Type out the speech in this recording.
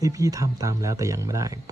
พี่ๆทำตามแล้วแต่ยังไม่ได้